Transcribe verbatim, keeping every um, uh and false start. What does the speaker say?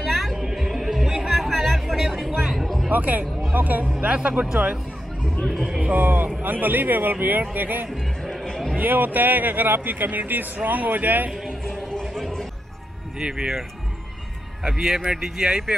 Halal. We have halal for everyone. Okay, okay, that's a good choice. तो unbelievable viewer, देखें, ये होता है कि अगर आपकी कम्युनिटी स्ट्रांग हो जाए। जी व्यूअर, अब ये मैं D G I पे।